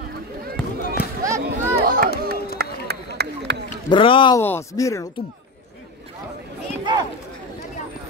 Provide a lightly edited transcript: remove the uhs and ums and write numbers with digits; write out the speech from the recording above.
Bravo, smireno, tu.